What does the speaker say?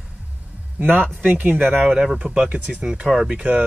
Not thinking that I would ever put bucket seats in the car because